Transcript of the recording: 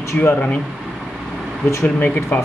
Which you are running, which will make it faster.